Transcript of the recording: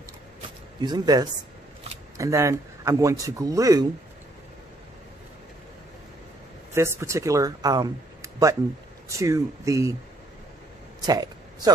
Using this, and then I'm going to glue this particular button to the tag. So.